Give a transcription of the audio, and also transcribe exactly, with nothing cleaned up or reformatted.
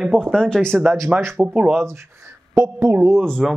Importante, as cidades mais populosas. Populoso é um